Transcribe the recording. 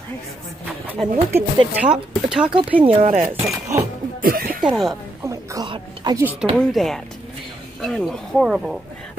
And look at the top taco piñatas. Oh, pick that up. Oh my God, I just threw that. I'm horrible.